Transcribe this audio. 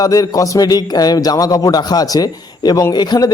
তাদের কসমেটিক জামা কাপড় রাখা আছে এবং এখানে।